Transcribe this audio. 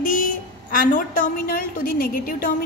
The anode terminal to the negative terminal.